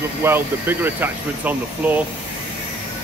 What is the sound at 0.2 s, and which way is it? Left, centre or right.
Speech, centre.